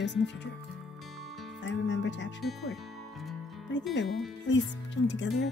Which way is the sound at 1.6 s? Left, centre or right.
Left.